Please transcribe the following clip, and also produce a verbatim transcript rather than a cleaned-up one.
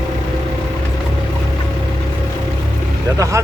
Ya da.